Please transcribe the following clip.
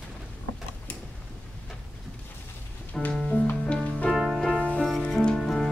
(no speech)